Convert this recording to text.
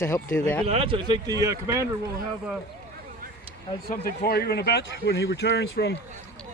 To help do that. Thank you, lads. I think the commander will have something for you in a bit when he returns from.